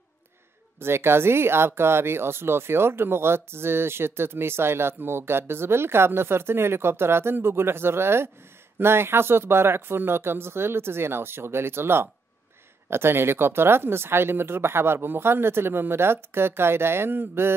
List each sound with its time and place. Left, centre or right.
0.7 s speech: right